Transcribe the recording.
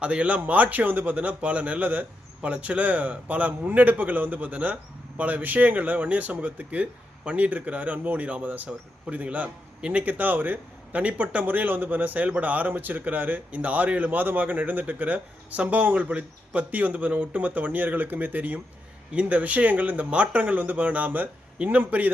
அதையெல்லாம் மாற்றி வந்து பார்த்தீங்கன்னா பல நல்லதை, பல முன்னெடுப்புகளை வந்து பார்த்தீங்கன்னா பல விஷயங்களை வன்னியர் சமூகத்துக்கு பண்ணிட்டு இருக்கிறாரு அன்புமணி ராமதாஸ் அவர்கள். புரியுதுங்களா? இன்னைக்கு தான் அவர் தனிப்பட்ட முறையில் வந்து பார்த்தீங்கன்னா செயல்பட ஆரம்பிச்சிருக்கிறாரு. இந்த 6-7 மாதமாக நடந்துட்டு இருக்கிற சம்பவங்கள் பத்தி வந்து பார்த்தீங்கன்னா ஒட்டுமொத்த வன்னியர்களுக்குமே தெரியும். இந்த விஷயங்கள், இந்த மாற்றங்கள் வந்து நாம இன்னும் பெரிய.